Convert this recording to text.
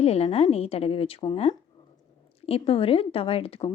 இல்லைன்னா நெய் தடவி வச்சுக்கோங்க. இப்போ ஒரு தவா எடுத்துக்கோங்க.